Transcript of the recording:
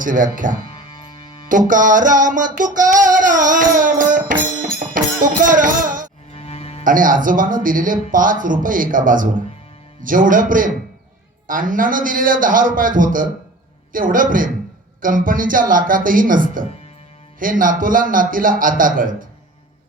व्याख्या. तुकाराम तुकाराम तुकाराम. आणि आजोबानं दिलेले 5 रुपये एका बाजूला. जेवढं प्रेम अण्णानं दिलेल्या 10 रुपयात होतं, तेवढं प्रेम कंपनीच्या लाखातही नसतं. हे नातूला नातीला आता कळत.